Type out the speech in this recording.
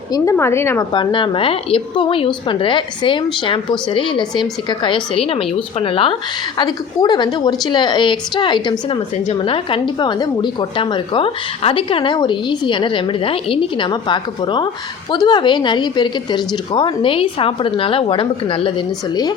இந்த மாதிரி நம்ம பண்ணாமல் எப்போவும் யூஸ் பண்ணுற சேம் ஷாம்பு சரி, இல்லை சேம் சிக்கக்காயோ சரி நம்ம யூஸ் பண்ணலாம். அதுக்கு கூட வந்து ஒரு சில எக்ஸ்ட்ரா ஐட்டம்ஸை நம்ம செஞ்சோம்னா கண்டிப்பாக வந்து முடி கொட்டாமல் இருக்கும். அதுக்கான ஒரு ஈஸியான ரெமெடி தான் இன்றைக்கி நம்ம பார்க்க போகிறோம். பொதுவாகவே நிறைய பேருக்கு தெரிஞ்சிருக்கும், நெய் சாப்பிட்றதுனால உடம்புக்கு நல்லதுன்னு சொல்லி.